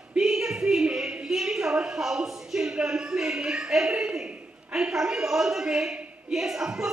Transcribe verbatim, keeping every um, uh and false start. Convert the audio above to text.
Being a female, leaving our house, children, clinic, everything, and coming all the way, yes, of course.